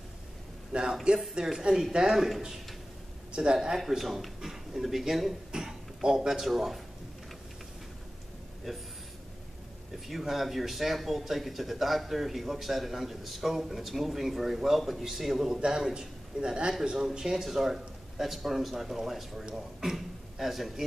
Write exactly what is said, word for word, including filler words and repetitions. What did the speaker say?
Now, if there's any damage to that acrosome in the beginning, all bets are off. If, if you have your sample, take it to the doctor, he looks at it under the scope and it's moving very well, but you see a little damage in that acrosome, chances are that sperm's not gonna last very long as an